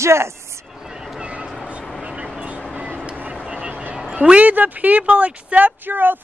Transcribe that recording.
We the people accept your